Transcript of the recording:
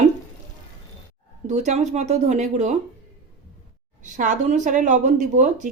2 চামচ মতো ধনে গুঁড়ো, স্বাদ অনুসারে লবণ দিব।